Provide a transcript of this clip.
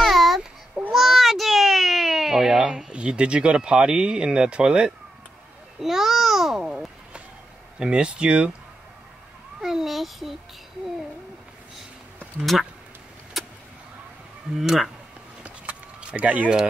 Water. Oh yeah? Did you go to potty in the toilet? No. I missed you. I miss you too. Mwah. Mwah. I got you a